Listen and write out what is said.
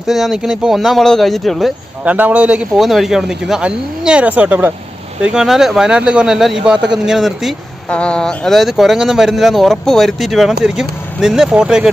ഞാൻ നിൽക്കുന്നത് ഇപ്പോൾ ഒന്നാം വളവ് കഴിഞ്ഞിട്ടേ ഉള്ളൂ, രണ്ടാം വളവിലേക്ക് പോകുന്ന വഴിക്ക് അവിടെ നിൽക്കുന്നത്. അന്യ രസം കേട്ടോ ഇവിടെ. ശരിക്കും പറഞ്ഞാൽ വയനാട്ടിലേക്ക് പറഞ്ഞാൽ എല്ലാവരും ഈ ഭാഗത്തൊക്കെ ഇങ്ങനെ നിർത്തി, അതായത് കുരങ്ങൊന്നും വരുന്നില്ല എന്ന് ഉറപ്പ് വരുത്തിയിട്ട് വേണം ശരിക്കും നിന്ന് ഫോട്ടോയൊക്കെ.